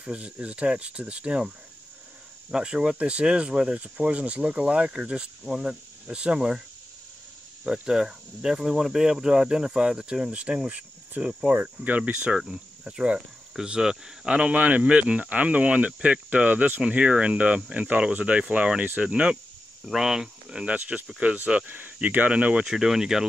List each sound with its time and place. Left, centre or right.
0.0 s speech: centre
2.5 s speech: centre
7.6 s speech: centre
19.9 s speech: centre